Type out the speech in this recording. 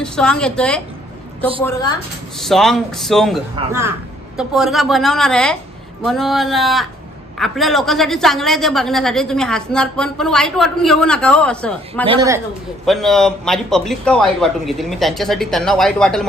Song येतोय, तो पोरगा सॉन्ग सोंग. हा, तो पोरगा बनवणार आहे, म्हणून आपल्या लोकांसाठी चांगलं आहे ते बघण्यासाठी. तुम्ही हसणार पण, पण वाईट वाटून घेऊ नका हो असं. नाही नाही, नाही. पण माझी पब्लिक का वाईट वाटून घेतील? मी त्यांच्यासाठी, त्यांना वाईट वाटेल.